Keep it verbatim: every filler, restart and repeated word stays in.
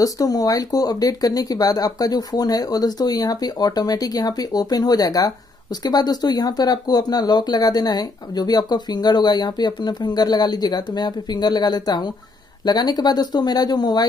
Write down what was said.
दोस्तों मोबाइल को अपडेट करने के बाद आपका जो फोन है वो दोस्तों यहाँ पे ऑटोमेटिक यहाँ पे ओपन हो जाएगा। उसके बाद दोस्तों यहाँ पर आपको अपना लॉक लगा देना है। जो भी आपका फिंगर होगा यहाँ पे अपना फिंगर लगा लीजिएगा। तो मैं यहाँ पे फिंगर लगा लेता हूँ। लगाने के बाद दोस्तों मेरा जो मोबाइल।